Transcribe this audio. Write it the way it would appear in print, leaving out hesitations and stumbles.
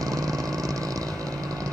(no speech)